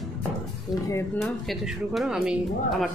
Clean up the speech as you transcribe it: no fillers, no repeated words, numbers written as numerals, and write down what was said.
তুমি খেয়ে না, খেতে শুরু করো, আমি আমার।